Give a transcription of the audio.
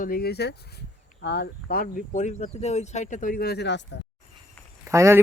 চলে গেছে, আর তার পরিবর্তিতে ওই সাইডটা তৈরি করেছে রাস্তা। ফাইনালি।